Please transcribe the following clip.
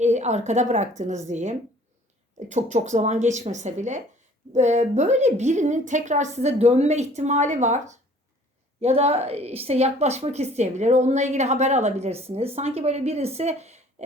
Arkada bıraktınız diyeyim. Çok çok zaman geçmese bile. Böyle birinin tekrar size dönme ihtimali var. Ya da işte yaklaşmak isteyebilir. Onunla ilgili haber alabilirsiniz. Sanki böyle birisi.